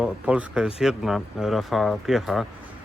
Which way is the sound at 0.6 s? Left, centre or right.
Centre.